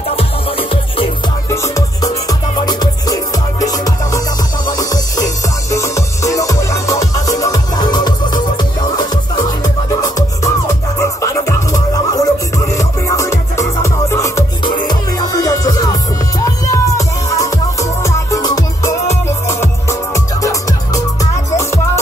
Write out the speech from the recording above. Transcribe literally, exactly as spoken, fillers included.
I don't feel like doing anything. I just want.